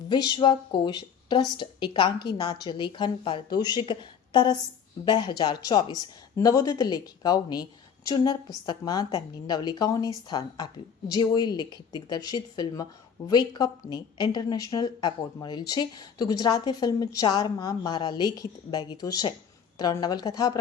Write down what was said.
વિશ્વકોશ trust એકાંકી નાટ્ય લેખન પારિતોષિક તરસ 2024 નવોદિત લેખિકાઓને ચુન્નર પુસ્તકમાં તેમની નવલિકાઓને સ્થાન આપ્યું. જેઓએ લિખિત દિગ્દર્શિત ફિલ્મ વેકઅપને ઇન્ટરનેશનલ એવોર્ડ મળેલ છે. તો ગુજરાતી ફિલ્મ ચારમાં મારા લેખિત બે ગીતો છે. ત્રણ નવલકથા.